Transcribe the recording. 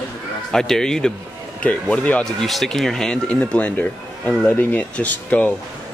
I dare you to... Okay, what are the odds of you sticking your hand in the blender and letting it just go?